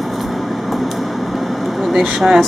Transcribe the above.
Vou deixar